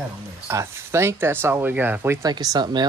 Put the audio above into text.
I think that's all we got. If we think of something else.